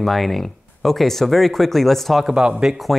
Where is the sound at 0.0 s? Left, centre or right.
Centre.